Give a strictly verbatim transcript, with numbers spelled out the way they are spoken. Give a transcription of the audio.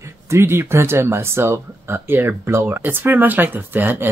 three D printed myself an air blower. It's pretty much like the fan.